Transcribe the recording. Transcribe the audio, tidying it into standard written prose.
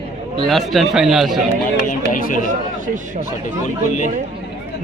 Last and final shot. Marble and টাইলসের শটে গোল করলে।